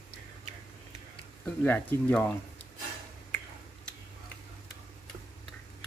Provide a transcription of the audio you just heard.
Ức gà chiên giòn.